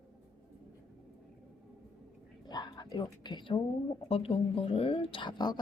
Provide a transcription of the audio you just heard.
자, 이렇게 해서 어두운 거를 잡아가.